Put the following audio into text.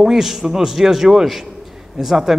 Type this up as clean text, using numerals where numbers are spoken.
Com isso nos dias de hoje? Exatamente.